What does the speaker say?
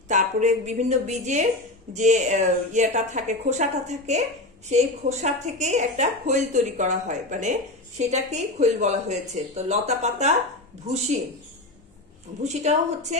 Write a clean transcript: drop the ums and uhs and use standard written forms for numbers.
তারপরে বিভিন্ন বীজের যে ইয়েটা থাকে, খোসাটা থাকে, সেই খোসা থেকে একটা খৈল তৈরি করা হয়, মানে সেটাকেই খৈল বলা হয়েছে। তো লতা পাতা, ভুসি, ভুসিটাও হচ্ছে।